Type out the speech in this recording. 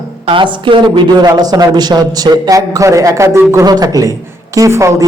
আজকের ভিডিওর আলোচনার বিষয় হচ্ছে এক ঘরে একাধিক গ্রহ থাকলে কি ফল।